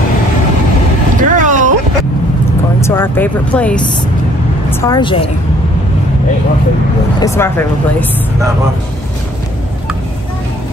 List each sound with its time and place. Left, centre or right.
1.3 s a sound: right
2.8 s speech: centre
7.2 s speech: centre